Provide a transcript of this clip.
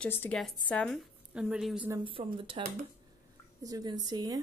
Just to get some, and we're using them from the tub, as you can see.